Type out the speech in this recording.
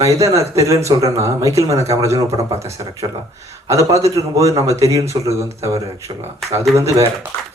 நான் எதை எனக்கு தெரியலன்னு சொல்கிறேன்னா, மைக்கேல் மதன காமராஜன் ஒரு படம் பார்த்தேன் சார் ஆக்சுவலாக. அதை பார்த்துட்டு இருக்கும்போது நம்ம தெரியும்னு சொல்கிறது வந்து தவறு ஆக்சுவலாக. அது வந்து வேறு.